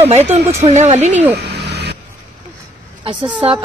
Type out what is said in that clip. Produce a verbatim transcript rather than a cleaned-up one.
मैं तो उनको छोड़ने वाली नहीं हूँ। असद साहब।